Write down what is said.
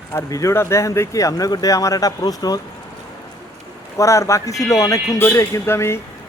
আর ভিডিওটা দেখেন দেখি আপনাকে আমার একটা প্রশ্ন করার বাকি ছিল অনেকক্ষণ ধরে, কিন্তু আমি